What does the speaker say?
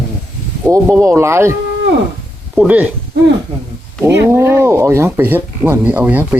โอ้ บ่เว้าหลาย พูดดิ โอ้ เอาหยังไปเฮ็ด งวดนี้เอาหยังไป